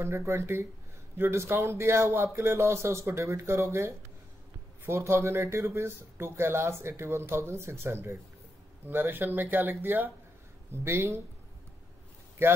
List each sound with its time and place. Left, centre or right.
0.0 s speech: right
4.8 s speech: right